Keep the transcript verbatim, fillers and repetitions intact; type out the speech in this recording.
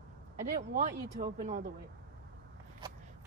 I didn't want you to open all the way.